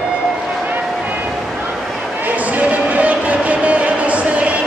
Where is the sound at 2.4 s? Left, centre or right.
Right.